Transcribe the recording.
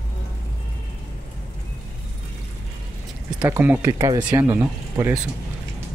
Está como que cabeceando, ¿no? Por eso.